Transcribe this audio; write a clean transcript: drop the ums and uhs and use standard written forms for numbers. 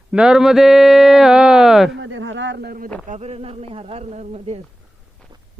नर्मदे हर. नर्मदे हर हर नर्मदे, का बरं येणार नाही? हर हर नर्मदे.